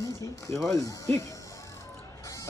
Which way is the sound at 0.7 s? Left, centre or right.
Centre.